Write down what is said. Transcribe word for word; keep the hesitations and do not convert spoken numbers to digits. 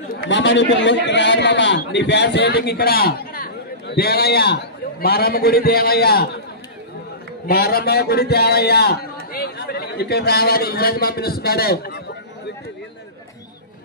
మామ నీకు ఇక్కడ రావాలి మామ, నీ ఫ్యాన్స్ ఏంటి ఇక్కడ? దేవయ్య, మారమ్మ గుడి దేవయ్య, మారమ్మ గుడి దేవయ్య ఇక్కడ రావాలి. యువరాజు మామ పిలుస్తున్నాడు.